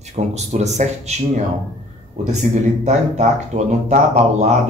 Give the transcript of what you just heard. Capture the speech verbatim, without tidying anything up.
Ficou uma costura certinha, ó. O tecido ele tá intacto, ó, não tá abaulado.